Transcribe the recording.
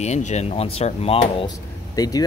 Engine on certain models. They do.